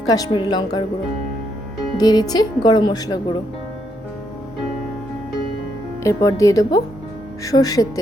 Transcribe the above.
কাশ্মীরি লঙ্কার গুঁড়ো, দিয়ে দিচ্ছি গরম মশলা গুঁড়ো। এরপর দিয়ে দেবো সর্ষের তেল।